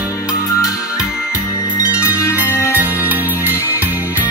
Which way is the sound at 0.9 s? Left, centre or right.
Centre.